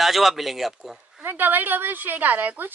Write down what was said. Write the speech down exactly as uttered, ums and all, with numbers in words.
लाजवाब मिलेंगे आपको। Double double shade आ रहा है कुछ।